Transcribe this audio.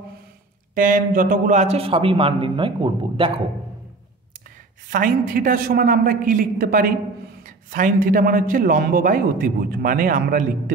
Tan যতগুলো আছে সবই মান নির্ণয় করব। দেখো, সাইন থিটার সমান আমরা কি লিখতে পারি? সাইন থিটা মানে হচ্ছে লম্ব বাই অতিভুজ, মানে আমরা লিখতে